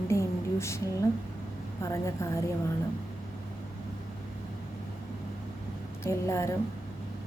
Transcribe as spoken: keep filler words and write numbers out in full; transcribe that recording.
എന്റെ ഇൻറ്റ്യൂഷനിൽ പറഞ്ഞ കാര്യമാണ്. എല്ലാവരും.